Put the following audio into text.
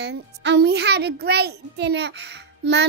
And we had a great dinner.